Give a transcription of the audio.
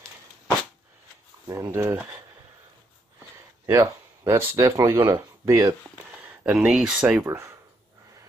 And yeah, that's definitely going to be a knee saver.